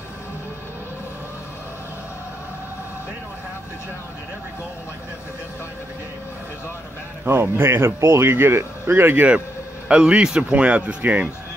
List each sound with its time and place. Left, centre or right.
7.2 s speech: right
9.8 s speech: centre